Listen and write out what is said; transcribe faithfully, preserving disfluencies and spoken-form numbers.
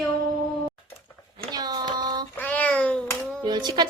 안녕. 오늘 치카.